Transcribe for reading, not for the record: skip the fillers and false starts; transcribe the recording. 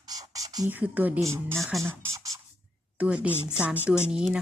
นี่คือตัวเด่นนะคะเนาะ ตัวเด่น 3 ตัวนี้นะ